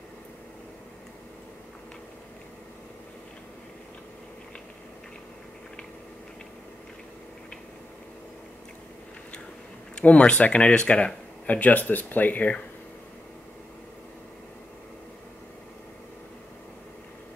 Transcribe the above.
One more second, I just got to adjust this plate here.